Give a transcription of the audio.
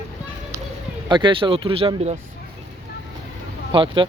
Arkadaşlar, oturacağım biraz parkta.